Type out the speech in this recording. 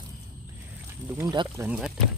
Đúng đất lên quá trời.